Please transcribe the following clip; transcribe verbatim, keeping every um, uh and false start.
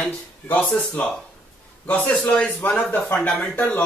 And Gauss's law. Gauss's law is one of the fundamental laws.